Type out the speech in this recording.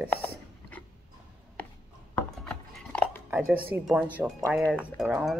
I just see a bunch of wires around.